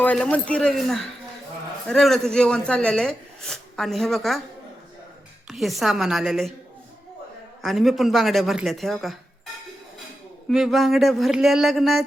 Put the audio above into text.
जेवायला म्हणती रवीना. रवीनाचं जेवण चाललेलं आहे. आणि हे बघा, हे सामान आलेलं आहे. आणि मी पण बांगड्या भरल्यात. हे बघा, मी बांगड्या भरल्या लग्नात.